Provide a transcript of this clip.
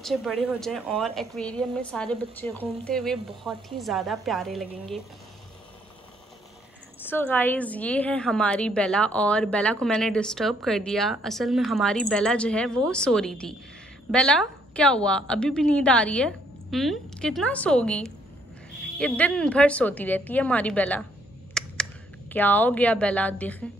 बच्चे बड़े हो जाएं और एक्वेरियम में सारे बच्चे घूमते हुए बहुत ही ज़्यादा प्यारे लगेंगे। सो गाइज़, ये है हमारी बेला और बेला को मैंने डिस्टर्ब कर दिया। असल में हमारी बेला जो है वो सो रही थी। बेला क्या हुआ, अभी भी नींद आ रही है? कितना सोगी, ये दिन भर सोती रहती है हमारी बेला। क्या हो गया बेला, देखें।